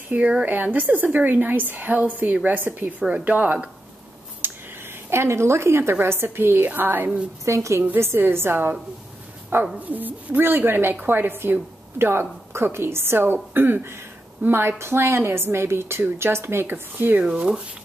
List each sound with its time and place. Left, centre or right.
0.1 s a woman's voice: right
3.0 s a woman's voice: right
4.4 s a sound: right
5.1 s a woman's voice: right
6.6 s a woman's voice: right
7.4 s a woman's voice: right
8.0 s speech: right
9.8 s a woman's voice: right
17.2 s speech: centre